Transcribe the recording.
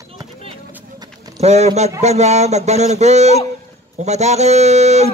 For Magbanua, Magbanua nag-break. Umatake.